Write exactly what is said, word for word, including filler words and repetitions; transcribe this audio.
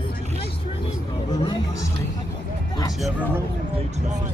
Whichever road they try.